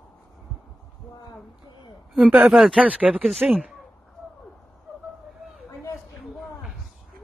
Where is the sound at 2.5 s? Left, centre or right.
Centre.